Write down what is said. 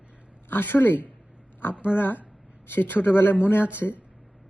আসলেই আপনারা সে ছোটবেলায় মনে আছে?